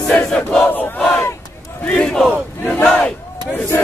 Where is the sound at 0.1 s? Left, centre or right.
Centre.